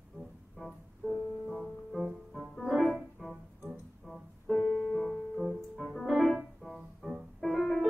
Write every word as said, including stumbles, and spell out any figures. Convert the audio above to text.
(no speech)